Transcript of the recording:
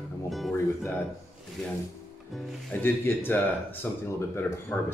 I won't bore you with that again. I did get something a little bit better to harvest.